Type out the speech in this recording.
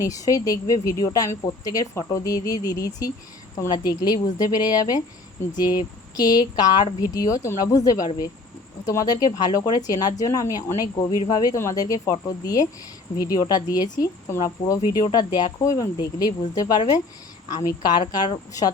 নিশ্চয়ই দেখবে ভিডিওটা, আমি প্রত্যেকের ফটো দিয়ে দিয়ে দিয়ে দিয়েছি, তোমরা দেখলেই বুঝতে পেরে যাবে যে কে কার ভিডিও, তোমরা বুঝতে পারবে। তোমাদেরকে ভালো করে চেনার জন্য আমি অনেক গভীরভাবে তোমাদেরকে ফটো দিয়ে ভিডিওটা দিয়েছি, তোমরা পুরো ভিডিওটা দেখো এবং দেখলেই বুঝতে পারবে আমি কার কার সাথে।